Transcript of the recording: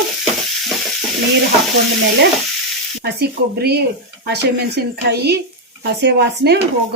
ನೀರು ಹಾಕೊಂಡ ಮೇಲೆ ಹಸಿ ಕೊಬ್ಬರಿ, ಹಸಿಮೆಣಸಿನ್ಕಾಯಿ ಹಸಿ ವಾಸನೆ ಹೋಗೋ.